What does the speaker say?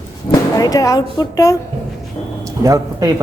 আর এটার আউটপুটটা? আউটপুটটা এই।